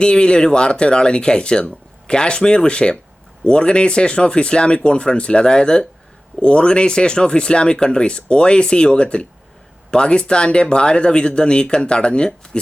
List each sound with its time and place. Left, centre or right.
0.0 s speech: centre